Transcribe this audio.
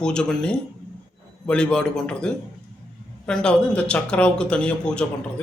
பூஜை பண்ணி வழிபாடு பண்ணுறது. ரெண்டாவது இந்த சக்கராவுக்கு தனியாக பூஜை பண்ணுறது.